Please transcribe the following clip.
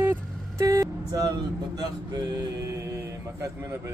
צה"ל פתח במכת מנע.